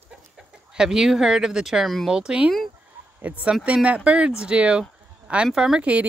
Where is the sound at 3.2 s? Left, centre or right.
Right; by 5.8 s centre.